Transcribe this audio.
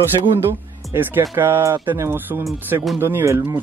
Lo segundo es que acá tenemos un segundo nivel.